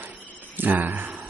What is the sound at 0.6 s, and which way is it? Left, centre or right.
Speech, right.